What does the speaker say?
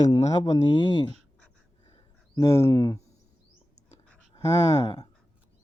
1นะครับวันนี้ 1 5